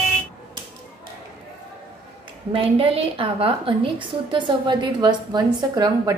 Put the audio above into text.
મેન્ડલે આવા અનેક શુદ્ધ સંવર્ધિત વંશક્રમ.